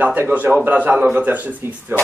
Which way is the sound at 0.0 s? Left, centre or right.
Right.